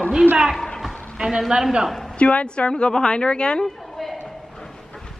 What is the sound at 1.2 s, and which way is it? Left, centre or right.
Speech, centre.